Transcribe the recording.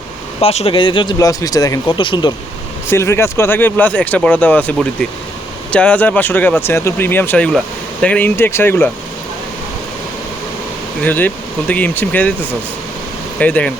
500 টাকা। এটা হচ্ছে ব্লাউজ পিসটা, দেখেন কত সুন্দর সেলফের কাজ করা থাকবে, plus extra border দেওয়া আছে বডিতে। 4500 টাকা পাচ্ছেন এত প্রিমিয়াম শাড়িগুলো। দেখেন ইনটেক শাড়িগুলো, যে বলতে কি হিমশিম খেয়ে দিতেছ। এই দেখেন।